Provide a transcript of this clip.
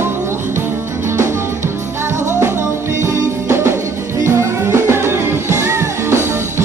Got a hold on me.